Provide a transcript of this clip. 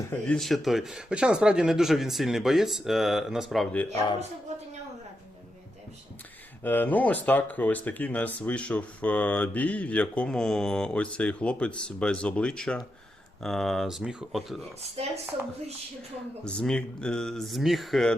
Він ще той. Хоча насправді не дуже він сильний боєць, насправді. Я просто проти нього грати не вмію, та й все. Ну, ось так, ось такий в нас вийшов бій, в якому ось цей хлопець без обличчя зміг Стер обличчя того. зміг.